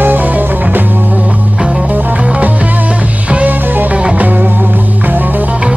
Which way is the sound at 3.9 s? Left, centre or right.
Right.